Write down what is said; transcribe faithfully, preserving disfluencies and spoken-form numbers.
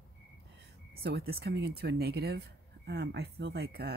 So with this coming into a negative, um, I feel like uh,